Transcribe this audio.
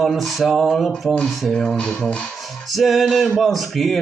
Solo ponse on the.